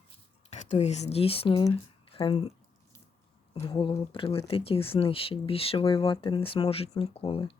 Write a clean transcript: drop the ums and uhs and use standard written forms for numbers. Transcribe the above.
Хто їх здійснює, хай в голову прилетить, їх знищить. Більше воювати не зможуть ніколи.